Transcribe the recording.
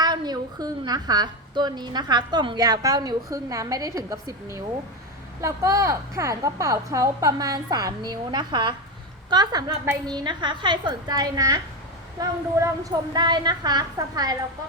9 นิ้วครึ่งนะคะ ตัวนี้นะคะ กล่องยาว 9 นิ้วครึ่งนะ ไม่ได้ถึงกับ 10 นิ้ว แล้วก็ฐานกระเป๋าเขาประมาณ 3 นิ้วนะคะ ก็สำหรับใบนี้นะคะ ใครสนใจนะ ลองดูลองชมได้นะคะสะพายแล้วก็